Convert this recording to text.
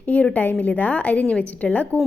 ഈ ഒരു ടൈമിൽ ഇതാ അരിഞ്ഞു വെച്ചിട്ടുള്ള.